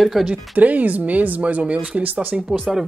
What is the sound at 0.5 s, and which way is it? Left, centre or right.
Speech, right.